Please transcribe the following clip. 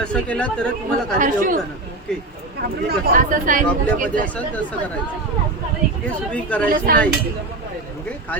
असं केलं तर तुम्हाला खाली घेऊन जाणार. ओके, प्रॉब्लेम मध्ये असेल तसं करायचं. ओके, स्विमिंग करायची नाही. ओके, खाली.